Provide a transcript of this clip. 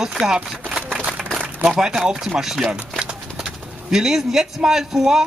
Lust gehabt, noch weiter aufzumarschieren. Wir lesen jetzt mal vor.